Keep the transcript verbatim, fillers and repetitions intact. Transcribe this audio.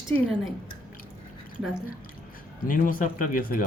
বৃষ্টি না নাই রাতে? নিম্নচাপটা গেছে গা।